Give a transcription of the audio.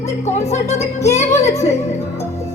Concert হতে কে বলেছে?